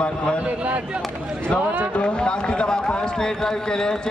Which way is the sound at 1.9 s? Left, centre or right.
Left.